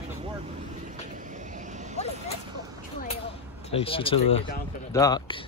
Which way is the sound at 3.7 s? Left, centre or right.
Centre.